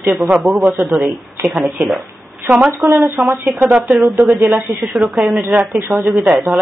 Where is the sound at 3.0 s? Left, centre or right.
Right.